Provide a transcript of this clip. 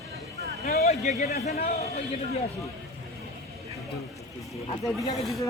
ওই গেট আছে না, ওই গেটে দিয়ে আসি। আচ্ছা, এদিকে আগে।